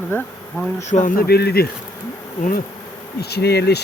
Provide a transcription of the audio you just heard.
Nerede? Onu Şu anda belli değil. Onu içine yerleş.